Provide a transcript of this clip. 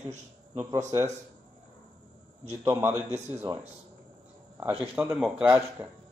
No processo de tomada de decisões. A gestão democrática.